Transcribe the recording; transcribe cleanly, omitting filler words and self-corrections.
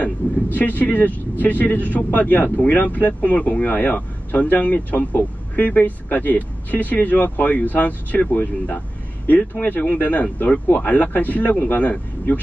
7 시리즈 short body와 동일한 플랫폼을 공유하여 전장 및 전폭, 휠베이스까지 7 시리즈와 거의 유사한 수치를 보여줍니다. 이를 통해 제공되는 넓고 안락한 실내 공간은